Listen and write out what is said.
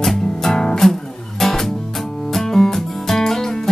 (no speech)